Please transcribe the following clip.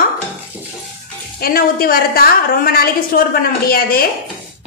எண்ணெய் ஊற்றி வறுத்தா ரொம்ப நாளைக்கு ஸ்டோர் பண்ண முடியாது.